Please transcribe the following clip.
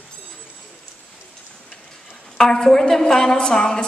Our fourth and final song is